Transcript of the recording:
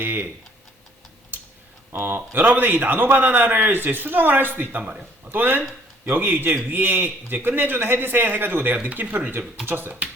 여러분들 이 나노 바나나를 이제 수정을 할 수도 있단 말이에요. 또는 여기 이제 위에 이제 끝내주는 헤드셋 해가지고 내가 느낌표를 이제 붙였어요.